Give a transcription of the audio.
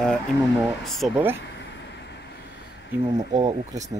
Imamo sobove, imamo ova ukrasna.